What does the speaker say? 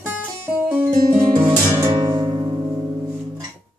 (no speech)